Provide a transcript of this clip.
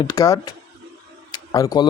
Card আর কলম।